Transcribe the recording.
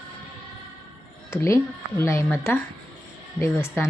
ತುಲೆ ಉಲಾಯಿ ಮತ ದೇವಸ್ಥಾನ.